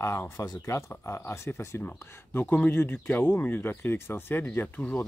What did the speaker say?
En phase 4 assez facilement. Donc au milieu du chaos, au milieu de la crise existentielle, il y a toujours